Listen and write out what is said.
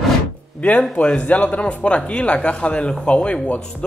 Bien, pues ya lo tenemos por aquí, la caja del Huawei Watch.